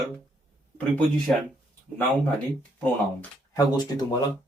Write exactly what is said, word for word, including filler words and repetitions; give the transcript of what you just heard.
Preposition, noun आणि pronoun ह्या गोष्टी तुम्हाला.